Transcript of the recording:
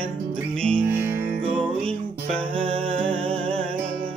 The meaning going fast.